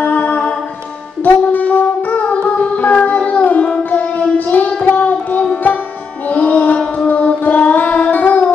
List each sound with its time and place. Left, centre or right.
0.0 s music: left
2.4 s music: left
4.8 s music: left